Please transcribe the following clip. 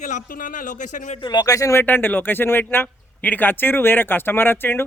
వస్తున్నానా, location పెట్టు, location పెట్టండి. Location పెట్టినా వీడికి వచ్చిర్రు, వేరే కస్టమర్ వచ్చిండు.